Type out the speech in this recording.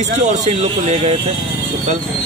किसकी ओर से इन लोग को ले गए थे? तो कल।